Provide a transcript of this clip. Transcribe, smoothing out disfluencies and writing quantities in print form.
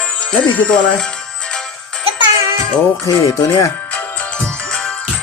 Rabbit คือตัวอะไร กระต่าย โอเค ตัวเนี้ย